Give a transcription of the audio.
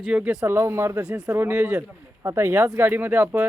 योग्य सल्ला व मार्गदर्शन, सर्व नियोजन. आता ह्याच गाडीमध्ये आपण.